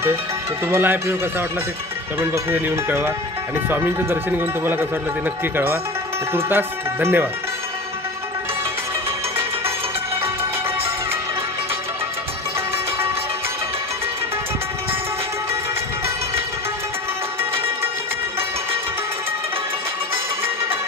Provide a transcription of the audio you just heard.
तर तुम्हाला हा एपिसोड कसा वाटला ते कमेंट बॉक्समध्ये लिहून कळवा आणि स्वामींचं दर्शन घेऊन तुम्हाला कसं वाटलं ते नक्की कळवा. तर तुर्तास धन्यवाद.